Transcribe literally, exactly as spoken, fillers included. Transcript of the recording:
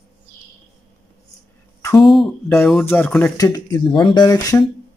Two diodes are connected in one direction.